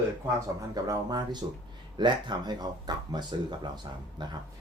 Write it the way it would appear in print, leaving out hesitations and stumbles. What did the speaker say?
ดความสัมพันธ์กับเรามากที่สุด และทำให้เขากลับมาซื้อกับเราซ้ำนะครับ